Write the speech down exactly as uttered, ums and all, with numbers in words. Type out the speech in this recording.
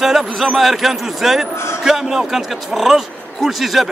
آلاف الجماهير كانت والزايد كاملة وكانت كتفرج، كلشي جاب.